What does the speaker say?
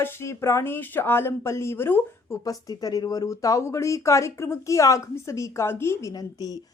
ಶ್ರೀ ಪ್ರಾಣೇಶ್ ಆಲಂಪಲ್ಲಿ ಇವರು ಉಪಸ್ಥಿತರಿರುವರು. ತಾವುಗಳು ಈ ಕಾರ್ಯಕ್ರಮಕ್ಕೆ ಆಗಮಿಸಬೇಕಾಗಿ ವಿನಂತಿ.